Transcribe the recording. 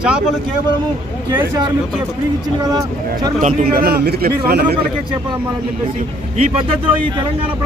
చేపలు కేవలము కేసీఆర్ మీకు ఫ్రీ ఇచ్చింది కదా, చెరువులు ఫ్రీ కదా, మీరు 100 రూపాయలకే చేపలు అమ్మాలని చెప్పేసి ఈ పద్ధతిలో ఈ తెలంగాణ.